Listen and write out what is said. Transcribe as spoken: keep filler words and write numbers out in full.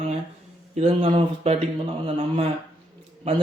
இதங்கான first batting பண்ண வந்த நம்ம.